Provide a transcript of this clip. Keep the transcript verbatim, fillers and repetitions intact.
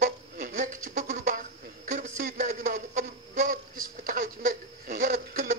Bopp nekk ci bëgg lu baax. Kër Seydina Limaamu amul doo gis ku taxaw ci mbedd yore këllam.